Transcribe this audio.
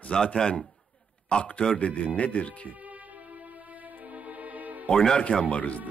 Zaten aktör dediğin nedir ki? Oynarken varızdır.